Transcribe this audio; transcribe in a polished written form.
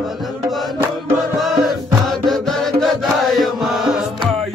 بلل بلل مره ستا د در ګدا یمه.